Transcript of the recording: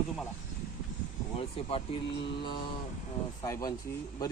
तुम्हाला? वळसे पाटील साहेबांची बरीच.